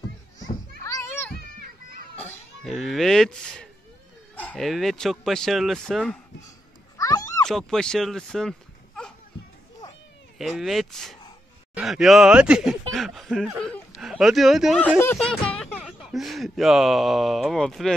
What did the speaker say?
Evet. Evet, çok başarılısın. Çok başarılısın. Evet. Ya hadi. Hadi hadi hadi. Ya ama.